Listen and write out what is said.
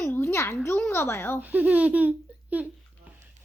운이 안 좋은가 봐요.